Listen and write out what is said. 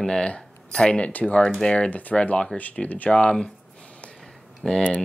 Gonna tighten it too hard there. The threadlocker should do the job. Then